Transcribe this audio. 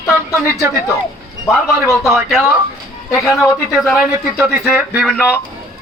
অত্যন্ত নির্যাতিত, বারবারই বলতে হয় কেন, এখানে অতীতে যারাই নেতৃত্ব দিছে বিভিন্ন।